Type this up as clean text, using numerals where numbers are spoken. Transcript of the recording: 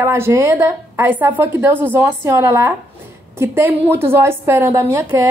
Agenda. Aí sabe foi que Deus usou uma senhora lá, que tem muitos, ó, esperando a minha.